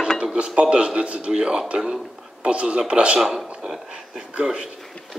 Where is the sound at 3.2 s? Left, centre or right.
Centre.